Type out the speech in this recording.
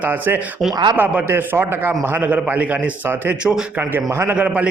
હશે. હું આ બાબતે 100% મહાનગરપાલિકાની સાથે છું, કારણ કે મહાનગરપાલિકા.